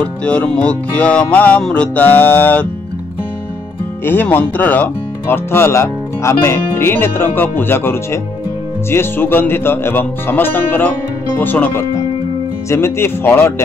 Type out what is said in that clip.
ମୃତ୍ୟୁର୍ମୁଖ୍ୟମାମୃତାତ୍। ଏହି ମନ୍ତ୍ରର ଅର୍ଥ ହେଲା, ଆମେ ତ୍ରିନେତ୍ରଙ୍କ ପୂଜା କରୁଛେ, ଯିଏ ସୁଗନ୍ଧିତ ଏବଂ ସମସ୍ତଙ୍କର ପୋଷଣକର୍ତ୍ତା। ଯେମିତି ଫଳ।